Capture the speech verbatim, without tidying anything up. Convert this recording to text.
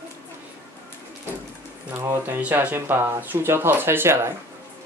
然后等一下先把塑胶套拆下来。